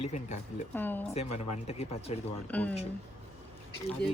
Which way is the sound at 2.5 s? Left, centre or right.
Centre.